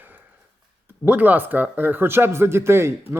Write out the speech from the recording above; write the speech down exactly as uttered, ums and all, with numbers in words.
Будь ласка, е, хоча б за дітей. Ну,